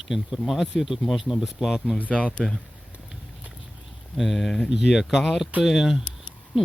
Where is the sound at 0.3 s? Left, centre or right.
Centre.